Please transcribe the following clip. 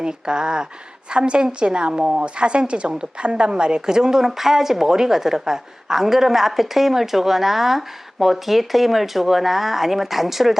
되니까 3cm나 뭐 4cm 정도 판단 말이에요. 그 정도는 파야지 머리가 들어가요. 안 그러면 앞에 트임을 주거나 뭐 뒤에 트임을 주거나 아니면 단추를.